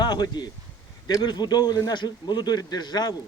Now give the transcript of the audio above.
Злагоді, де ми розбудовували нашу молоду державу.